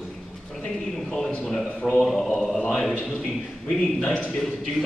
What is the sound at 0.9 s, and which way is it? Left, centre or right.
A man's voice, centre.